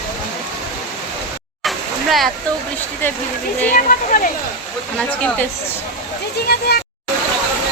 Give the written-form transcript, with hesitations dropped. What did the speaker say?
আমরা এত বৃষ্টিতে ভিজে ভিজে আনাজ কিনতে এসেছি।